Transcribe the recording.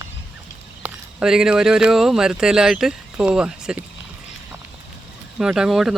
അവരിങ്ങനെ ഓരോരോ മരത്തേലായിട്ട് പോവുക. ശരി, അങ്ങോട്ടങ്ങോട്ട്.